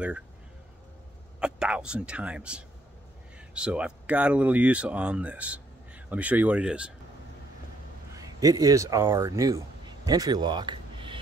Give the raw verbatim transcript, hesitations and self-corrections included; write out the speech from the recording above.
A thousand times. So I've got a little use on this. Let me show you what it is. It is our new entry lock.